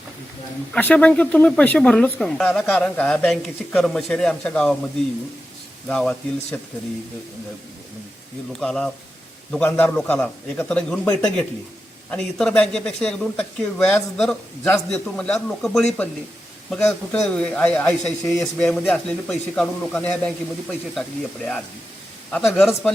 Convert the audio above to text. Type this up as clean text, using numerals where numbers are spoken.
अशा बँकेत तुम्ही पैसे भरलोच का मग? त्याला कारण काय, बँकेचे कर्मचारी आमच्या गावामध्ये येऊन गावातील शेतकरी म्हणजे लोकाला, दुकानदार लोकाला एकत्र घेऊन बैठक घेतली आणि इतर बँकेपेक्षा 1-2% व्याज दर जास्त देतो म्हणल्यावर लोक बळी पडले. मग काय कुठे ICICI, SBIमध्ये असलेले पैसे काढून लोकांनी ह्या बँकेमध्ये पैसे टाकले एफडी आधी. आता गरज पडली.